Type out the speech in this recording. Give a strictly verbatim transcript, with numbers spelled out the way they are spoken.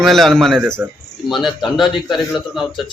ಮೇಲೆ ಅನುಮಾನ ಇದೆ ಸರ್. ಈ ಮನೆ ದಂಡಾಧಿಕಾರಿಗಳ ಹತ್ರ ನಾವು ಚರ್ಚೆ.